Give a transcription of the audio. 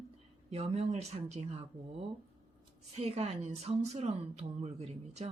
여명을 상징하고 새가 아닌 성스러운 동물 그림이죠.